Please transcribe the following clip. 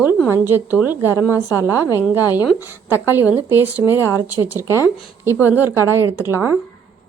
மஞ்சத்தூள், கரம் மசாலா, வெங்காயம், தக்காளி வந்து பேஸ்ட் மாரி அரைச்சி வச்சுருக்கேன். இப்போ வந்து ஒரு கடாய் எடுத்துக்கலாம்.